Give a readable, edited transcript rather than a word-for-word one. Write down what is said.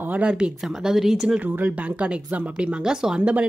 RRB exam, அதாவது regional rural பேங்க்கான exam அப்படிம்பாங்க. So அந்த மாதிரி.